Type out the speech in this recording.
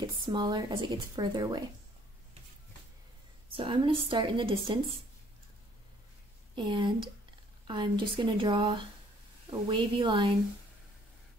Gets smaller as it gets further away. So I'm going to start in the distance, and I'm just going to draw a wavy line.